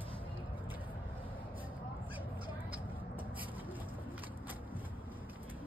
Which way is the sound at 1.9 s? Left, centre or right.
Centre.